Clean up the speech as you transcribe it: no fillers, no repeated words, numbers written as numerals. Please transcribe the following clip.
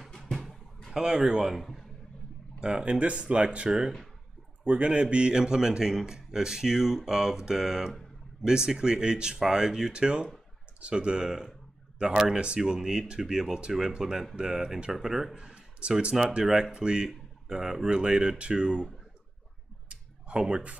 Hello everyone. In this lecture, we're going to be implementing a few of the basically h5util, so the harness you will need to be able to implement the interpreter. So it's not directly related to homework.